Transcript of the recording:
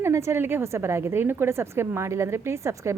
ನನ್ನ ಚಾನಲ್ಗೆ ಹೊಸಬರಾಗಿದ್ದರೆ, ಇನ್ನೂ ಕೂಡ ಸಬ್ಸ್ಕ್ರೈಬ್ ಮಾಡಿಲ್ಲ ಅಂದರೆ ಪ್ಲೀಸ್ ಸಬ್ಸ್ಕ್ರೈಬ್.